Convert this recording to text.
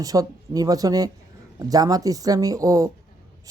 সংসদ নির্বাচনে জামাত ইসলামী ও।